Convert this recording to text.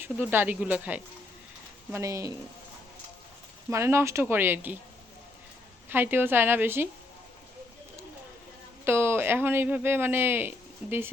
শুধু ডাঁড়িগুলো খায়, মানে মানে নষ্ট করে আর কি, খাইতেও চায় না বেশি। তো এখন এইভাবে মানে দিছে।